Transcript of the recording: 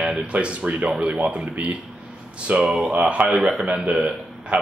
And in places where you don't really want them to be. So highly recommend to have